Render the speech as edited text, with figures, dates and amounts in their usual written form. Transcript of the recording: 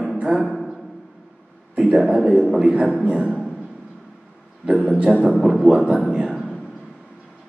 Tidak ada yang melihatnya dan mencatat perbuatannya.